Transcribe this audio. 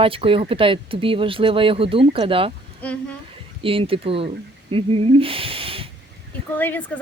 Батько його питає: "Тобі важлива його думка, да?" Угу. І він, типу, угу. І коли він сказав,